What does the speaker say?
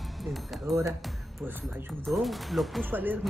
La educadora pues lo ayudó, lo puso a leer.